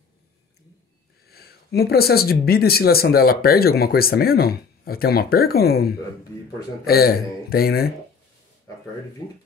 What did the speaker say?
No processo de bidestilação dela, ela perde alguma coisa também ou não? Ela tem uma perca ou não? De porcentagem? É, tem, né? Ela perde 20.